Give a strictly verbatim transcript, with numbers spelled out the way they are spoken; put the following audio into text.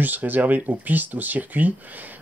Réservé aux pistes, aux circuits.